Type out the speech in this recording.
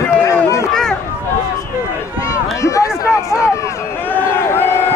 You better stop up!